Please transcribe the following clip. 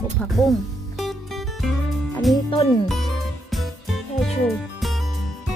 ปลูกผักบุ้ง อันนี้ต้น แคชู